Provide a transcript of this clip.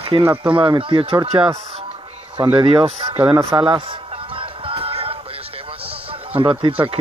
Aquí en la tumba de mi tío Chorchas, Juan de Dios, Cadena Salas. Un ratito aquí.